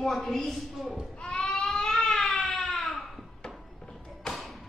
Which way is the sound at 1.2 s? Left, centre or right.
Left.